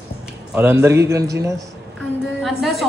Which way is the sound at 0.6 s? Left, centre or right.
Centre.